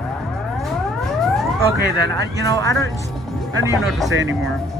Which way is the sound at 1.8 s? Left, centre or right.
Right.